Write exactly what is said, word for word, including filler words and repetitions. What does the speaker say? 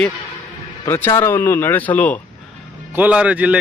ಪ್ರಚಾರವನ್ನು ನಡೆಸಲು ಕೋಲಾರ ಜಿಲ್ಲೆ.